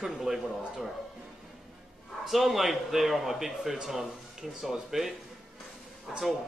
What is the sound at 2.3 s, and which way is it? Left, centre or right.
A man's voice, centre.